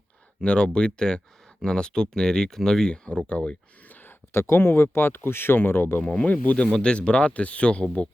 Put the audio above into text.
не робити на наступний рік нові рукави. В такому випадку, що ми робимо? Ми будемо десь брати з цього боку.